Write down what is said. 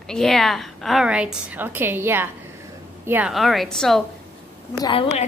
Yeah, alright. Okay, yeah. Yeah, alright. So, I